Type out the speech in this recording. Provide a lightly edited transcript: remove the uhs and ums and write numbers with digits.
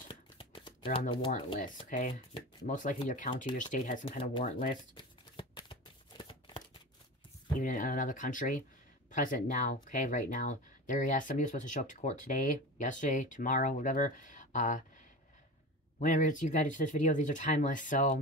They're on the warrant list, okay? Most likely your county, your state has some kind of warrant list. Even in another country. Present now, okay, right now. There, yeah, somebody was supposed to show up to court today, yesterday, tomorrow, whatever. Whenever it's you guided to this video, these are timeless, so.